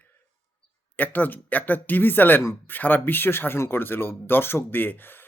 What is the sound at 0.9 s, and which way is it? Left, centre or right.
Speech, left.